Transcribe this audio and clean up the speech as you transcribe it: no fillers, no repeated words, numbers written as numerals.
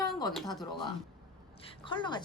필요한 거는 다 들어가. 컬러가.